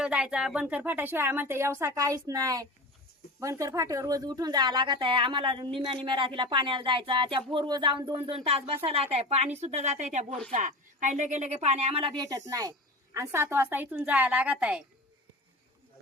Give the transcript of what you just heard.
जायचा बनकर फाट्याशिवाय आम्हाला ते व्यवसाय काहीच नाही. बनकर फाट्यावर रोज उठून जायला लागत आहे आम्हाला. निम्या निम्या रात्रीला पाण्याला जायचा, त्या बोरवर जाऊन 2-2 तास बसायला लागत आहे. पाणी सुद्धा जात आहे त्या बोरचा, काही लगे लगे पाणी आम्हाला भेटत नाही आणि 7 वाजता इथून जायला लागत आहे.